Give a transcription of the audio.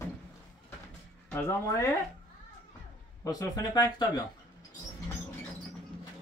از آمانه؟ با سرفنه پنج کتاب بیام.